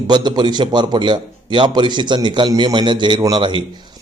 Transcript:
बद्ध परीक्षा पार पडल्या. या परीक्षेचा निकाल मे महिन्यात जाहीर होणार आहे.